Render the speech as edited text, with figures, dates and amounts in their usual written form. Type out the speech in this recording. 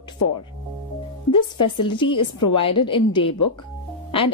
For. This facility is provided in Daybook and